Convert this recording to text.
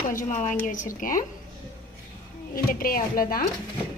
கொஞ்சமாக வாங்கி வச்சுருக்கேன். இந்த ட்ரே அவ்வளோதான்.